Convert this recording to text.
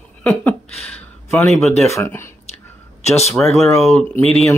Funny but different. Just regular old medium